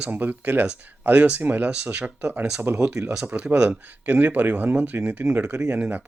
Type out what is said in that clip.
संबोधित केल्यास आदिवासी महिला सशक्त आणि सबल होतील, असं प्रतिपादन केंद्रीय परिवहन मंत्री नितीन गडकरी यांनी नागपूर.